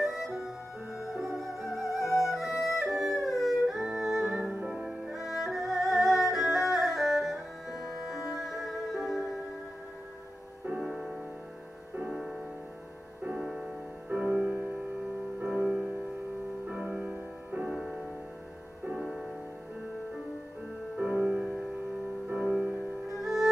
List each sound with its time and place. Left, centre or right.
0.0 s music: centre
5.0 s music: centre
10.8 s music: centre
14.0 s music: centre
17.6 s music: centre
21.0 s music: centre
23.1 s music: centre